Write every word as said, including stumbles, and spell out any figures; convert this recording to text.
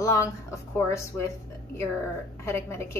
Along, of course, with your headache medication.